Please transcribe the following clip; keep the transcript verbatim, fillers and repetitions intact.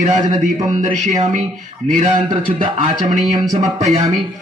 నీరాజన దీపం దర్శయామి. నీరాంతర శుద్ధ ఆచమనీయం సమర్పయామి.